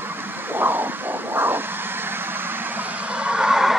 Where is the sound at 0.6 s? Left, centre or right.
Right.